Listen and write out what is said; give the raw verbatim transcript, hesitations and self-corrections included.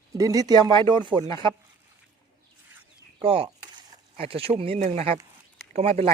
ดินที่เตรียมไว้โดนฝนนะครับ ก็ อาจจะชุ่มนิดนึงนะครับ ก็ไม่เป็นไร